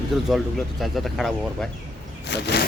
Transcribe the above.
ভিতরে জল ঢুকলে তো চার্জারটা খারাপ হওয়ার পায়, তার জন্য।